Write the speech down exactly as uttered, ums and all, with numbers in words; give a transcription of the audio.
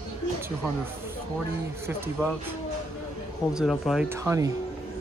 two hundred forty, fifty bucks. Holds it upright, tiny.